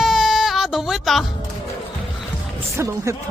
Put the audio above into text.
아, 너무했다. 진짜 너무했다.